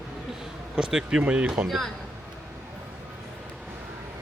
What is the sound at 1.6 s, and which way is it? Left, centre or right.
Speech, centre.